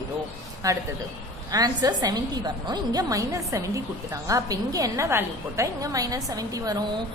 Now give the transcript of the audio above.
அடுத்தது ஆன்சர் 70 வரணும். இங்கே மைனஸ் 70 கொடுத்துட்டாங்க. அப்போ இங்கே என்ன வேல்யூ போட்டால் இங்கே மைனஸ் 70 வரும்?